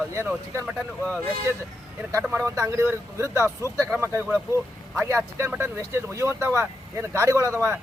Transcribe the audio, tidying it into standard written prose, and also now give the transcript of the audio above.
ಏನು chicken mutton wastage ಏನು cut ಮಾಡುವಂಥ ಅಂಗಡಿಯವರ ವಿರುದ್ಧ ಸೂಕ್ತ ಕ್ರಮ ಕೈಗೊಳ್ಳಬೇಕು. ಹಾಗೆ ಆ chicken mutton wastage ಒಯ್ಯುವಂಥವ ಏನು ಗಾಡಿಗಳು ಅದಾವ.